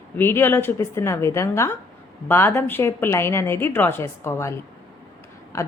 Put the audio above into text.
వీడియోలో చూపిస్తున్న విధంగా బాదం షేప్ లైన్ అనేది డ్రా చేసుకోవాలి.